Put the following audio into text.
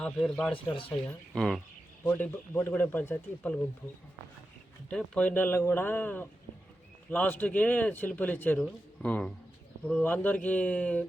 నా పేరు బాడిసి నరసయ్య, బోటిగూడెం పంచాయతీ, ఇప్పల గుంపు. అంటే పోయిన నెల కూడా లాస్ట్కి శిల్పులు ఇచ్చారు. ఇప్పుడు అందరికీ.